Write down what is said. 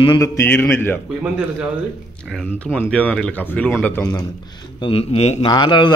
തീരുന്നില്ല. എന്ത് മന്തിയാന്നറിയില്ല, കഫീൽ കൊണ്ടെത്തുന്നതാണ്. നാലാൾ.